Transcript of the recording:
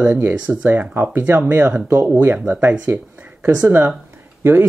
人也是这样，比较没有很多无氧的代谢。可是呢，有一